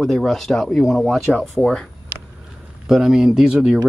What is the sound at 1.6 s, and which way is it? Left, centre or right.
Speech, centre.